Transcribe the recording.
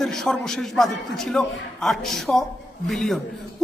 সর্বশেষ বাজেটটি ছিল 800 বিলিয়ন।